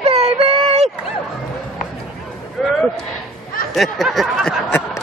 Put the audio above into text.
Baby!